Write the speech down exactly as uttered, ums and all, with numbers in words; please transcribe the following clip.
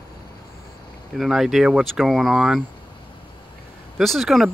Get an idea what's going on. This is gonna